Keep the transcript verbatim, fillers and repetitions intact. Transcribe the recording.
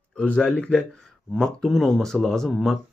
Özellikle Maktum'un olması lazım.